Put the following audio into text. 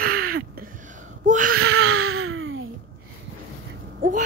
Why? Why?